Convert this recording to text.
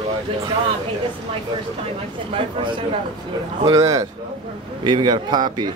Good job. Hey, this is my first time. I said my first time out. Look at that. We even got a poppy.